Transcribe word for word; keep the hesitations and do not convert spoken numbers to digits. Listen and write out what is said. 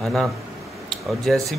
है ना। और जैसी।